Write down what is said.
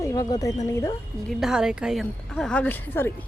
ಇವಾಗ ಗೊತ್ತಾಯ್ತು ನನಗಿದು ಗಿಡ್ಡ ಹಾರೆಕಾಯಿ ಅಂತ. ಹಾಗಲೇ, ಸಾರಿ.